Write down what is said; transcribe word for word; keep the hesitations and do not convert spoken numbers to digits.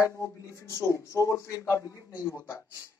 No belief in soul, soul पे इनका belief नहीं होता।